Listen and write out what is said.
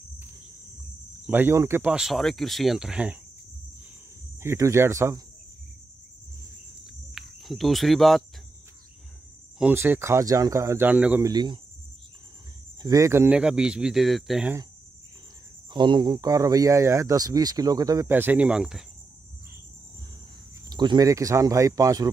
भाइयों, उनके पास सारे कृषि यंत्र हैं, A to Z सब। दूसरी बात उनसे खास जानने को मिली, वे गन्ने का बीज भी दे देते हैं और उनका रवैया यह है 10-20 किलो के तो वे पैसे नहीं मांगते। कुछ मेरे किसान भाई 5 रुपये।